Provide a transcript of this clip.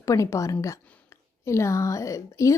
பண்ணி பாருங்கள். இல்லை இது.